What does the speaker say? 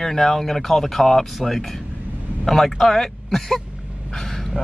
Here now, I'm gonna call the cops. Like, I'm like, all right.